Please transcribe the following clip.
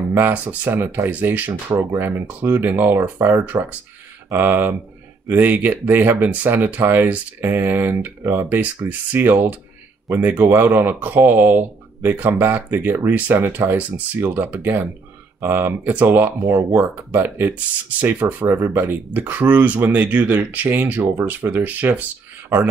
Massive sanitization program, including all our fire trucks. They have been sanitized and basically sealed. When they go out on a call, they come back, they get re-sanitized and sealed up again. It's a lot more work, but it's safer for everybody. The crews, when they do their changeovers for their shifts, are